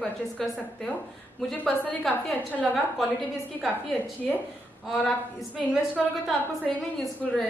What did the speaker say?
Purchase कर सकते हो। मुझे पर्सनली काफ़ी अच्छा लगा, क्वालिटी भी इसकी काफ़ी अच्छी है और आप इसमें इन्वेस्ट करोगे तो आपको सही में यूजफुल रहेगा।